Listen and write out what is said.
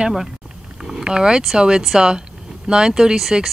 Camera. All right, so it's 9:36.